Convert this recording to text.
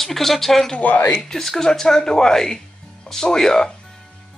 Just because I turned away. Just because I turned away. I saw you.